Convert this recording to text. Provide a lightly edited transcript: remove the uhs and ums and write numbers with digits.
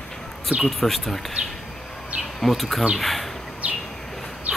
It's a good first start. More to come.